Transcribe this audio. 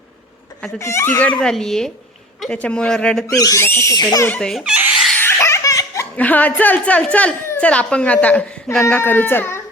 आता ती चिकट झालीये, त्याच्यामुळं रडते, तिला कसं तरी होतंय. हा, चल चल चल चल, आपण आता गंगा करू, चल.